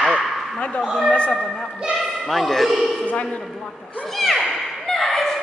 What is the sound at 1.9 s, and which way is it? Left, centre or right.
A man's voice, centre.